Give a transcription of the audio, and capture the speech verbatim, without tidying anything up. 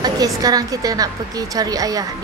Okey, sekarang kita nak pergi cari ayah.